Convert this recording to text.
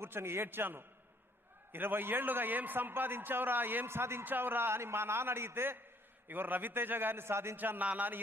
కూర్చొని ఏడ్చాను. 20 ఏళ్లుగా ఏం సంపాదించావురా, ఏం సాధించావురా అని మా నాన్న అడిగితే, ఇగో రవితేజ గారిని సాధించాను నాన్న అని.